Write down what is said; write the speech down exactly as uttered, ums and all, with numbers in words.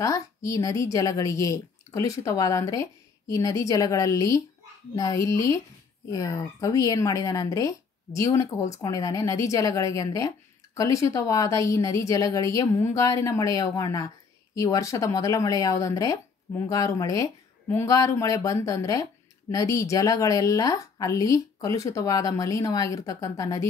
ಈ ನದಿ ಜಲಗಳಿಗೆ ಕಲುಷಿತವಾದ ಅಂದರೆ ಈ ನದಿ ಜಲಗಳಲ್ಲಿ ನ ಇಲ್ಲಿ ಕವಿ ಏನು ಮಾಡಿದಾನಂದರೆ ಜೀವನಕ್ಕೆ ಹೋಲಿಸ್ಕೊಂಡಿದ್ದಾನೆ. ನದಿ ಜಲಗಳಿಗೆ ಅಂದರೆ ಕಲುಷಿತವಾದ ಈ ನದಿ ಜಲಗಳಿಗೆ ಮುಂಗಾರಿನ ಮಳೆ ಯಾವಾಗೋಣ. ಈ ವರ್ಷದ ಮೊದಲ ಮಳೆ ಯಾವುದಂದರೆ ಮುಂಗಾರು ಮಳೆ. ಮುಂಗಾರು ಮಳೆ ಬಂತಂದರೆ ನದಿ ಜಲಗಳೆಲ್ಲ ಅಲ್ಲಿ ಕಲುಷಿತವಾದ ಮಲಿನವಾಗಿರ್ತಕ್ಕಂಥ ನದಿ.